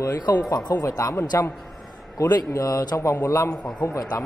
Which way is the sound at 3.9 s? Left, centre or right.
Left.